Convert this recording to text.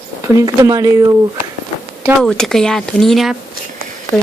วันนี้ก็จะมารีวิว เจ้าจักรยานตัวนี้นะครับ